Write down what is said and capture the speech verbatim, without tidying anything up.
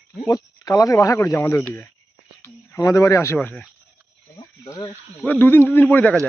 ও কালাসের বাসা করেছে আমাদের ওদিকে, আমাদের বাড়ির আশেপাশে। ও দুদিন দুদিন পরে দেখা যায়।